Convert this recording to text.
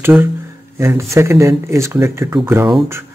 And second end is connected to ground.